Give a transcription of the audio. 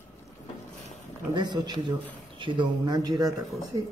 Adesso ci do una girata così.